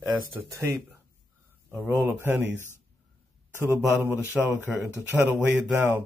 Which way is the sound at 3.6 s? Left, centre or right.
Right.